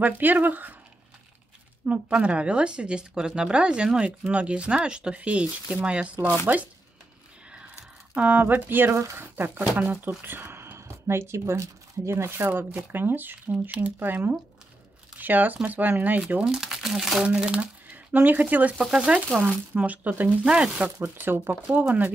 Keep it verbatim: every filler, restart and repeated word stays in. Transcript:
Во-первых, ну, понравилось. Здесь такое разнообразие. Ну, и многие знают, что феечки моя слабость. А, во-первых, так, как она тут, найти бы, где начало, где конец, что-то я ничего не пойму. Сейчас мы с вами найдем. Надо было, наверное. Но мне хотелось показать вам, может, кто-то не знает, как вот все упаковано.